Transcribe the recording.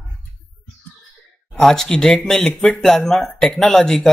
आज की डेट में liquid plasma technology का